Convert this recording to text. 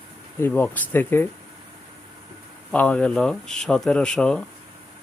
এই বক্স থেকে পাওয়া গেল 1700।